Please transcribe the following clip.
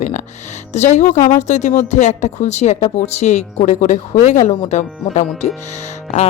না। তো যাই হোক, আমার তো ইতিমধ্যে একটা খুলছি একটা পড়ছি, এই করে করে হয়ে গেল মোটামুটি।